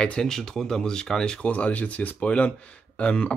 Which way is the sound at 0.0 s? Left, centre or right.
Centre.